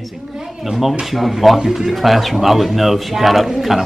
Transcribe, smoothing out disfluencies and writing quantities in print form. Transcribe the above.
The moment she would walk into the classroom, I would know she got up kind of.